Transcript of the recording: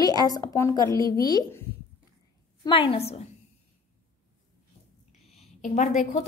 S upon curly V minus 1। एक बार देखो।